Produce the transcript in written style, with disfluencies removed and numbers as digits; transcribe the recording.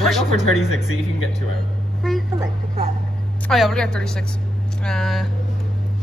Try go for 36, see if you can get two out. Please select a product. Oh yeah, we'll get 36.